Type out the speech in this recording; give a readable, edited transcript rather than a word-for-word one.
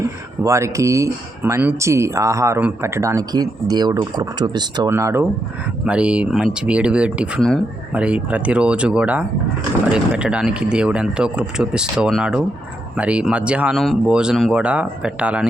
వారికి మంచి ఆహారం పెట్టడానికి దేవుడు కృప చూపిస్తూ ఉన్నాడు. మరి మంచి వేడి వేడి టిఫిను మరి ప్రతిరోజు కూడా మరి పెట్టడానికి దేవుడు ఎంతో కృప చూపిస్తూ ఉన్నాడు. మరి మధ్యాహ్నం భోజనం కూడా పెట్టాలని.